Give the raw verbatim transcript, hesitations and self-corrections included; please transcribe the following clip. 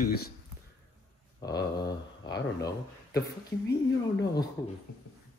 Uh, I don't know. The fuck you mean you don't know?